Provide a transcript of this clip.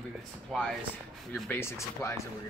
The supplies, your basic supplies that we're